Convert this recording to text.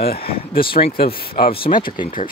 The strength of symmetric encryption.